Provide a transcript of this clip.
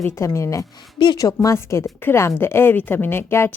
Vitaminine. Birçok maskede, kremde E vitamini gerçekten.